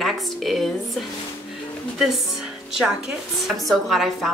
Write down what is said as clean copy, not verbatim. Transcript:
Next is this jacket. I'm so glad I found